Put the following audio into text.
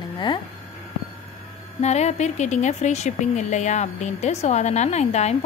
நிறையா பேர் கேட்டிங்க ஃப்ரீ ஷிப்பிங் இல்லையா அப்படின்ட்டு. ஸோ அதனால் நான் இந்த.